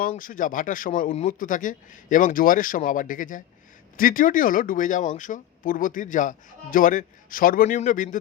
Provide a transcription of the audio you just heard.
অংশ যা ভাটার সময় উন্মুক্ত থাকে এবং জোয়ারের সময় আবার ঢেকে যায়। তৃতীয়টি হলো ডুবে যাওয়া অংশ, পূর্ব তীর, যা জোয়ারের সর্বনিম্ন বিন্দু।